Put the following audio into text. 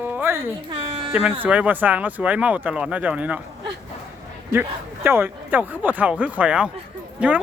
ย จะมันสวยบ่สร้างแล้วสวยเมาตลอดเนาะเจ้านี่เนาะ อยู่เจ้าคือบ่เฒ่าคือข่อยเอาอยู่นำ